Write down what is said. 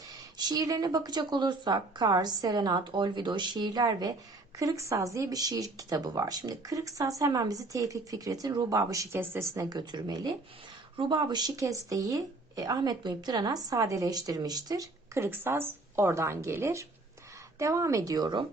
Şiirlerine bakacak olursak Kar, Serenat, Olvido, şiirler ve Kırık Saz diye bir şiir kitabı var. Şimdi Kırık Saz hemen bizi Tevfik Fikret'in Rubab-ı Şikestesine götürmeli. Rubab-ı Şikeste'yi Ahmet Muhip Dıranas sadeleştirmiştir. Kırık Saz oradan gelir. Devam ediyorum.